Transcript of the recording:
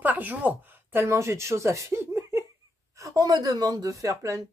Par jour, tellement j'ai de choses à filmer. On me demande de faire plein de